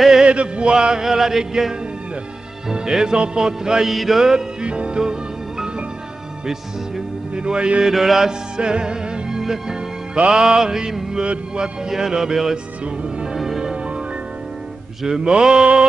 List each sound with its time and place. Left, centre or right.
0.2 s chant: right
1.0 s music: centre
2.7 s music: centre
3.8 s music: centre
4.6 s music: right
7.3 s music: right
7.8 s music: centre
9.4 s music: centre
10.1 s music: right
11.9 s music: centre
15.0 s music: centre